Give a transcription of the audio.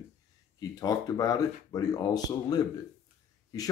He talked about it, but he also lived it. He